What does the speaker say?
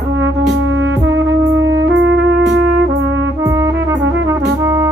(no speech)